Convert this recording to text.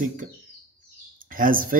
Has.